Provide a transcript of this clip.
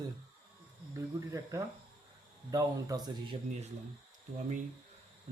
দুই গুটির একটা ডাউন টাচের হিসাব নিয়ে আসলাম। তো আমি।